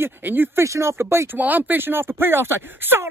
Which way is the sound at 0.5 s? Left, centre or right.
Right.